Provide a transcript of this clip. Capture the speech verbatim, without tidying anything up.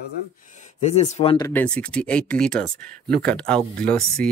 This is four hundred sixty-eight liters. Look at how glossy.